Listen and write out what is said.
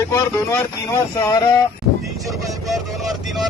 एक वार, दोन वार, तीन वार, सहारा. 300 रुपये एक वार, दोन वार, तीन वार.